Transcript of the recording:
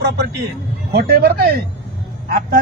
Property आहे. खोटे बरं काय आता.